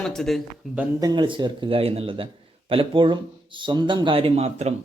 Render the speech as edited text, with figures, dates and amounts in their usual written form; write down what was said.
മറ്റത് ബന്ധങ്ങൾ ചേർക്കുക എന്നുള്ളത്. പലപ്പോഴും സ്വന്തം കാര്യം മാത്രം.